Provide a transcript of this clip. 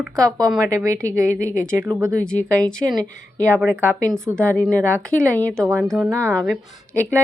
કાપવા માટે બેઠી ગઈ હતી કે જેટલું બધું જે કંઈ છે ને એ આપણે કાપીને સુધારીને રાખી લઈએ તો વાંધો ના આવે. એકલા.